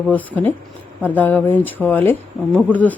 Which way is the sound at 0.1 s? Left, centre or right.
Centre.